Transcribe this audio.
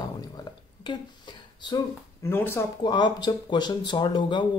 होने वाला। Okay, so notes आपको, आप जब क्वेश्चन सॉल्व होगा वो।